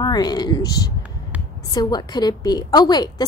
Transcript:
Orange. So what could it be? Oh wait, this